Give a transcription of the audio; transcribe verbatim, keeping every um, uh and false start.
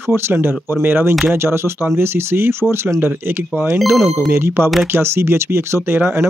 Four cylinder और मेरा भी इंजन है ग्यारह सौ सतानवे CC four cylinder, एक एक पॉइंट दोनों को। मेरी पावर है इक्यासी B H P, एक सौ तेरह एन।